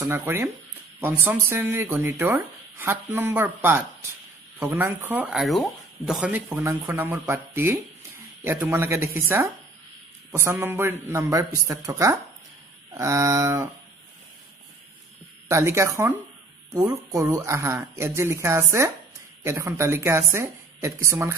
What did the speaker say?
আলোচনা কৰিম পঞ্চম শ্ৰেণীৰ গণিতৰ 7 নম্বৰ পাঠ ভগ্নাংশ আৰু দশমিক ভগ্নাংশ নামৰ পাঠটি। ইয়াত তোমালোকে দেখিছা 95 নম্বৰ পৃষ্ঠাত থকা তালিকাখন পূৰ কৰো আহা। ইয়াত যে লিখা আছে, ইয়াত এখন তালিকা আছে, ইয়াত কিছুমান।